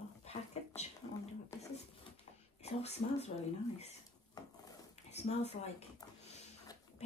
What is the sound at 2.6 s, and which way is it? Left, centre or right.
Speech, centre.